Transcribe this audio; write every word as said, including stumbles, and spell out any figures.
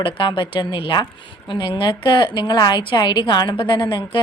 കൊടുക്കാൻ പറ്റുന്നില്ല. നിങ്ങൾക്ക് നിങ്ങൾ അയച്ച I D കാണുമ്പോൾ തന്നെ നിങ്ങൾക്ക്.